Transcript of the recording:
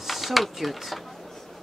So cute.